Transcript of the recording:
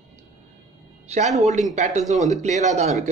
Share holding பேட்டர்ன்ஸும் வந்து கிளியராக தான் இருக்குது.